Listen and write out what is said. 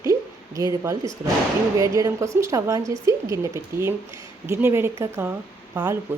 గేదె పాలు తీసుకున్నాను. ఇవి వేడి చేయడం కోసం స్టవ్ ఆన్ చేసి గిన్నె పెట్టి, గిన్నె వేడెక్కాక పాలు పోసి.